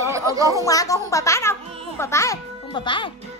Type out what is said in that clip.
Con hôn mà, con hôn bà bá đâu? Hôn bà bá, hôn bà bá.